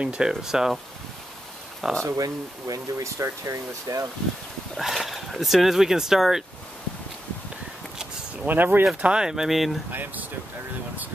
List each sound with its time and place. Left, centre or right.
0.0 s speech: centre
1.8 s speech: centre
2.1 s speech: right
4.7 s speech: centre
8.5 s speech: right
9.0 s speech: centre
9.8 s speech: right